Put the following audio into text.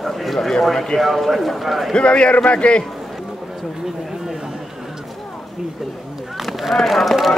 Hyvä Vierumäki. Hyvä Vierumäki!